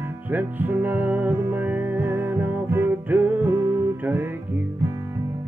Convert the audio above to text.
Since another man offered to take you.